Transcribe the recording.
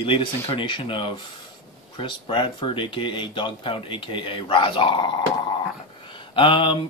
Latest incarnation of Chris Bradford, aka Dog Pound, aka Rahzar.